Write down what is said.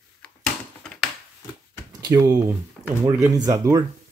Que é um organizador.